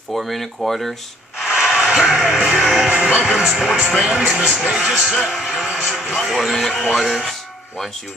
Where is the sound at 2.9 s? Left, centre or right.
Right.